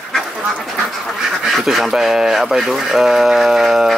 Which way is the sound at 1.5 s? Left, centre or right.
Centre.